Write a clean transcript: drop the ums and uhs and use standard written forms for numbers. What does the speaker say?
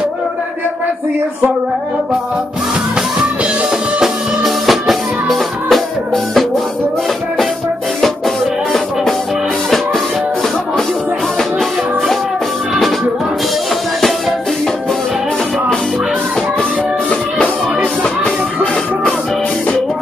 Good and your mercy is forever. You are good and your mercy is forever. Come on, you say hallelujah. Say, you are good and your mercy is forever. Come on, it's the highest praise. Come on. You are